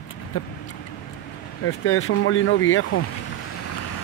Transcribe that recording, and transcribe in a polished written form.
Este es un molino viejo.